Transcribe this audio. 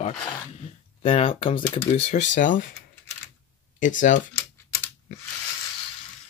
Box. Then out comes the caboose itself.